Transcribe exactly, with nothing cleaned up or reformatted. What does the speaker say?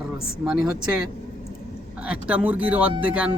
মানে হচ্ছে একটা মুরগির অর্ধেক।